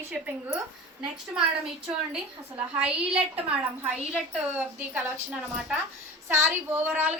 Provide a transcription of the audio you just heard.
Shipping. Next madam, ఇచ్చోండి. అసలు highlight madam, highlight of the collection అనమాట. Sari overall.